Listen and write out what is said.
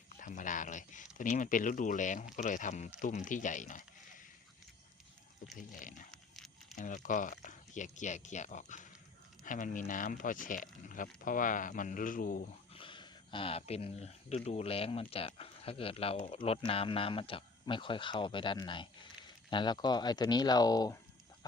ธรรมดาเลย ตัวนี้มันเป็นฤดูแล้งก็เลยทำตุ้มที่ใหญ่หน่อย ตุ้มที่ใหญ่หน่อย แล้วก็เกลี่ยเกลี่ยเกลี่ยออก ให้มันมีน้ำพอแฉะนะครับ เพราะว่ามันฤดู เป็นฤดูแล้งมันจะถ้าเกิดเราลดน้ำน้ำมันจะไม่ค่อยเข้าไปด้านใน นะแล้วก็ไอ้ตัวนี้เรา